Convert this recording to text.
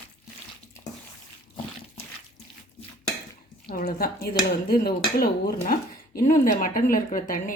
அவ்வளோதான். இதில் வந்து இந்த உப்பில் ஊறினா இன்னும் இந்த மட்டனில் இருக்கிற தண்ணி.